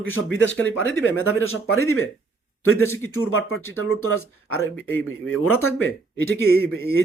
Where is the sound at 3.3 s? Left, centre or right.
Left.